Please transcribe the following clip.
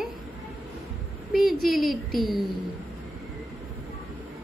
બીજી લીટી.